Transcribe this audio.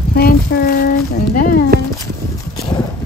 Planters, and then